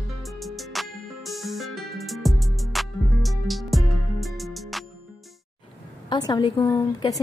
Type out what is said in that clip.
अस्सलाम वालेकुम, कैसे।